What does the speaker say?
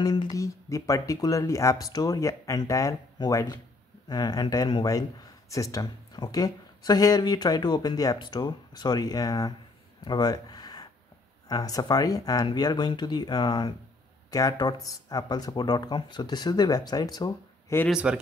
Only the particularly App Store या entire mobile system. Okay, so here we try to open the App Store, sorry, our Safari, and we are going to the get.applesupport.com. So this is the website. So here is working.